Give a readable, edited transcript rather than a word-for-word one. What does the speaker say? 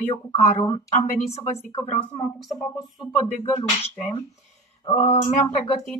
Eu cu Caro am venit să vă zic că vreau să mă apuc să fac o supă de găluște. Mi-am pregătit